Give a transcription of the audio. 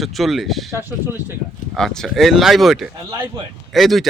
40। 440 টাকা। আচ্ছা, এই লাইভ ওয়েটে? Live weight. এই দুইটা।